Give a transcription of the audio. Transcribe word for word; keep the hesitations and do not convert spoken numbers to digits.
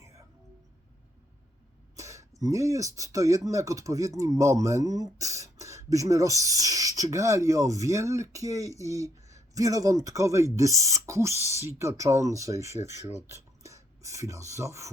Nie jest to jednak odpowiedni moment, byśmy rozstrzygali o wielkiej i wielowątkowej dyskusji toczącej się wśród filozofów.